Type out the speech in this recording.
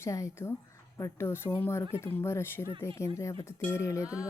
ಆಯಿತು. ಬಟ್ ಸೋಮವಾರಕ್ಕೆ ತುಂಬ ರಶ್ ಇರುತ್ತೆ, ಏಕೆಂದರೆ ಅವತ್ತು ತೇರು ಎಳೆಯೋದಲ್ವ.